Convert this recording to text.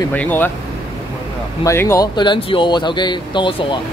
唔係影我咩？唔係影我，對撚住我喎手機，當我傻啊！